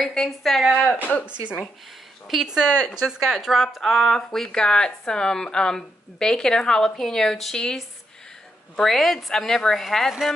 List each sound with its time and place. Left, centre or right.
0.0 s a woman's voice: centre
0.4 s speech: centre
0.7 s a woman's voice: centre
2.4 s speech: centre
3.3 s a woman's voice: centre
8.7 s a woman's voice: centre